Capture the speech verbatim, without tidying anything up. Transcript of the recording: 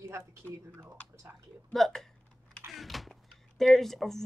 You have the key, then they'll attack you. Look. There's a